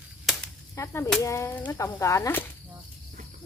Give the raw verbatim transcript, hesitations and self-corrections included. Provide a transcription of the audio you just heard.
Khách nó bị nó cồng kềnh á.